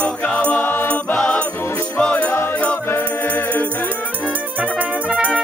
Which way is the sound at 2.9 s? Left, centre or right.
Left.